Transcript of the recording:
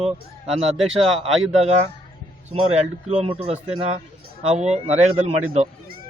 ನನ್ನ ಅಧ್ಯಕ್ಷ ಆಗಿದ್ದಾಗ ಸುಮಾರು 2 ಕಿಲೋಮೀಟ್ರ್ ರಸ್ತೆನ ನಾವು ನರೇಗಾದಲ್ಲಿ ಮಾಡಿದ್ದು.